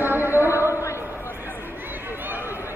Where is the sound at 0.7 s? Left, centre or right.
Left.